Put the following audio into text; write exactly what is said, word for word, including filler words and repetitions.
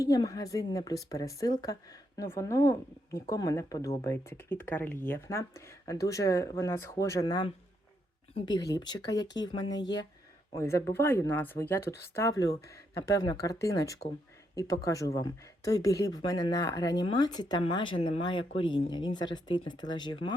Магазинне плюс пересилка, ну воно нікому не подобається. Квітка рельєфна, дуже вона схожа на бігліпчика, який в мене є. Ой, забуваю назву, я тут вставлю, напевно, картиночку і покажу вам. Той бігліп в мене на реанімації, там майже немає коріння. Він зараз стоїть на стелажі в